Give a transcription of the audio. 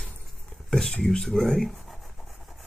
Best to use the grey.